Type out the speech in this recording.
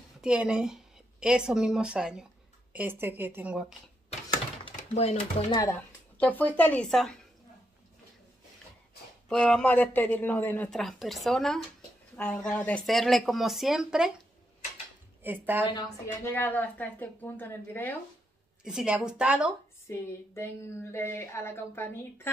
Tiene esos mismos años, este que tengo aquí. Bueno, pues nada, ¿te fuiste, Lisa? Pues vamos a despedirnos de nuestras personas, agradecerle como siempre. Bueno, si han llegado hasta este punto en el video, y si le ha gustado, sí, denle a la campanita.